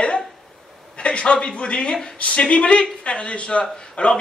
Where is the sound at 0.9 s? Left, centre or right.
Left.